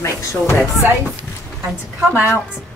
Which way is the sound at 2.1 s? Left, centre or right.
Right.